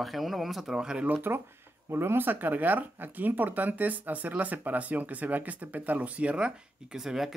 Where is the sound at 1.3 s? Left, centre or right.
Right.